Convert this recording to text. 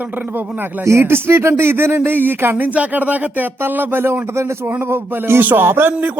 ఉంటారండి బాబు నాకు. Eat street అంటే ఇదేనండి. ఈ కడ నుంచి అక్కడ దాకా తేత్తల్లా భలే ఉంటదండి. చూడండి బాబు, భలే. ఈ షాప్ అన్ని.